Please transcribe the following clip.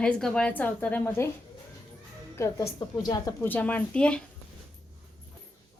हेच गबाळ्याच्या अवतारामध्ये करत असतो पूजा. आता पूजा मांडतीये.